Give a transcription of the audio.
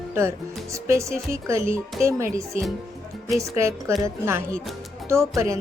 Specifically ते medicine prescribe करत नाहीत तोपर्यंत.